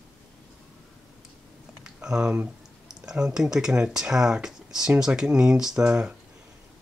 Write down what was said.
I don't think they can attack. It seems like it needs the